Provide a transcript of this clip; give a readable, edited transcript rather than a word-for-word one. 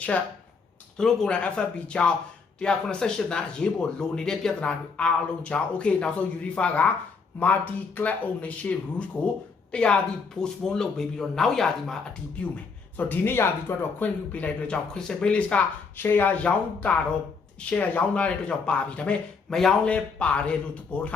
ချက်သူတို့ကိုယ်တိုင် FFP ကြောင့်188သန်းအရေးပေါ်လိုနေတဲ့ပြဿနာတွေအားလုံးကြောင့် okay နောက်ဆုံး UEFA က Multi Club Ownership Rules ကို1ရာသီ postpone လုပ်ပေးပြီးတော့နောက်ရာသီမှာအတည်ပြုမယ်ဆိုတော့ဒီနေ့ရာသီအတွက်တော့ခွင့်ပြုပေးလိုက်တဲ့အတွက်ကြောင့် Crystal Palace က share ရောင်းတာတော့ share ရောင်းထားတဲ့အတွက်ကြောင့်ပါပြီ။ဒါပေမဲ့မရောင်းလဲပါတယ်လို့သဘောထား။